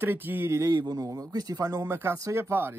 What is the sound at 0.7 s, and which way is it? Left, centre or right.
A man's voice, right.